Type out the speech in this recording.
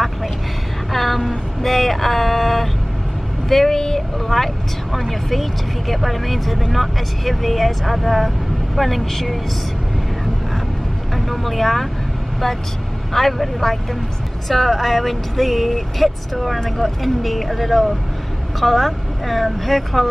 Barkley. They are very light on your feet, if you get what I mean, so they're not as heavy as other running shoes normally are, but I really like them. So I went to the pet store and I got Indy a little collar. Her collar.